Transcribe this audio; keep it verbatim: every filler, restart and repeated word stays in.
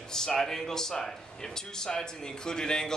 Side angle side. You have two sides in the included angle.